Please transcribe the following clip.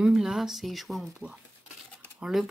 Là, c'est joué en bois. Alors, le